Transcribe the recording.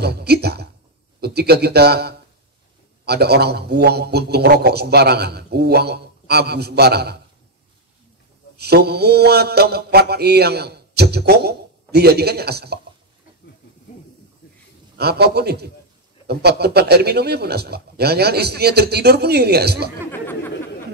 Kita, ketika kita ada orang buang puntung rokok sembarangan, buang abu sembarangan, semua tempat yang cekung dijadikannya asbak. Apapun itu, tempat-tempat air minumnya pun asbak. Jangan-jangan istrinya tertidur pun jadi asbak.